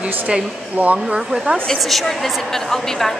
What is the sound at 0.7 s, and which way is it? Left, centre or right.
Speech, right.